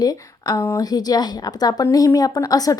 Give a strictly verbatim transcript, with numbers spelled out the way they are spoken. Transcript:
हे जे आहे आता आपण नेहमी आपण असं.